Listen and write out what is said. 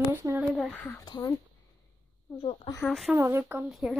It's nearly about 10:30. I have some other guns here.